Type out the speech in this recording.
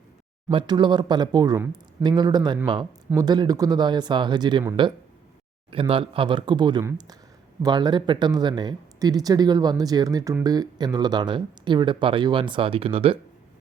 മറ്റുള്ളവർ പലപ്പോഴും നിങ്ങളുടെ നന്മ മുതലെടുക്കുന്നതായ സാഹചര്യമുണ്ട്. എന്നാൽ അവർക്ക് പോലും വളരെ പെട്ടെന്ന് തന്നെ തിരിച്ചടികൾ വന്നു ചേർന്നിട്ടുണ്ട് എന്നുള്ളതാണ് ഇവിടെ പറയുവാൻ സാധിക്കുന്നത്.